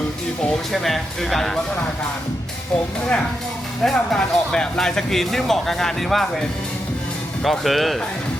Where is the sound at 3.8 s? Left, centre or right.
Centre.